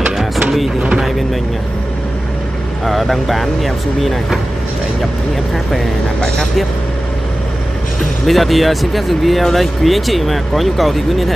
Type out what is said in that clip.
Sumi thì hôm nay bên mình đang bán em Sumi này để nhập những em khác về làm bãi cát tiếp. Bây giờ thì xin phép dừng video đây. Quý anh chị mà có nhu cầu thì cứ liên hệ.